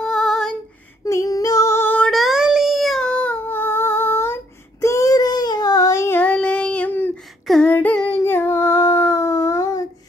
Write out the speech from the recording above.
നിന്നോടലിയാൻ തിരയായി അലയും കടൽ ഞാൻ.